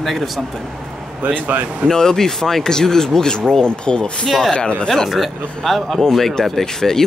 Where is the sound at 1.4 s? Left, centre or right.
Right.